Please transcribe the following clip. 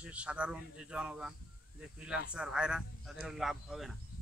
সাধারণ যে জনগণ, যে ফ্রিল্যান্সার ভাইরা, তাদেরও লাভ হবে না।